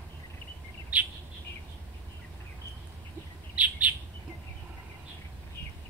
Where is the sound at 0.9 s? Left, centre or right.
Centre.